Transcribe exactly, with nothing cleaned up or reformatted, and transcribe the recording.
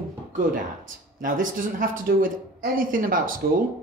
Good at? Now, this doesn't have to do with anything about school.